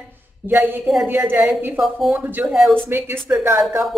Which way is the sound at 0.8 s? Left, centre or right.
Centre.